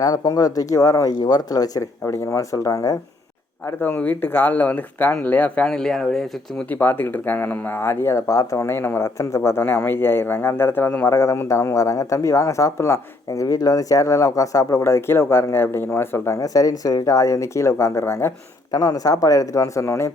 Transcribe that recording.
அதனால் பொங்கலை தூக்கி ஓரம் வை, ஓரத்தில் வச்சிரு அப்படிங்கிற மாதிரி சொல்கிறாங்க. அடுத்து அவங்க வீட்டுக்கு ஹாலில் வந்து ஃபேன் இல்லையா, ஃபேன் இல்லையான்னு வெளியே சுற்றி முற்றி பார்த்துக்கிட்டு இருக்காங்க நம்ம ஆதி. அதை பார்த்தோன்னே நம்ம ரத்தனத்தை பார்த்தோன்னே அமைதியாயிடுறாங்க. அந்த இடத்துல வந்து மரகதமும் தனமும் வராங்க. தம்பி வாங்க சாப்பிட்லாம், எங்கள் வீட்டில் வந்து சேர்லலாம் உட்காந்து சாப்பிடக்கூடாது, கீழே உட்காருங்க அப்படிங்கிற மாதிரி சொல்கிறாங்க. சரின்னு சொல்லிட்டு ஆதி வந்து கீழே உட்காந்துடுறாங்க. தனம் அந்த சாப்பாடை எடுத்துகிட்டு வான்னு சொன்னோடனே.